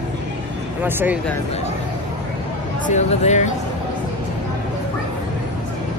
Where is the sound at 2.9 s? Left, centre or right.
Left.